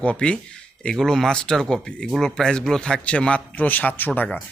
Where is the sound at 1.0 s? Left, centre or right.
Centre.